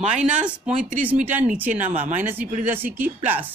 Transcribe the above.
-35 metre নিচে নামা, minus বিপরীত রাশি কি? প্লাস।